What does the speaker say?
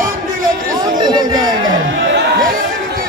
Home delivery शुरू हो जाएगा। यही है नीतीश।